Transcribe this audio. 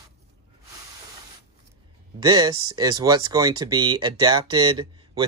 This is what's going to be adapted with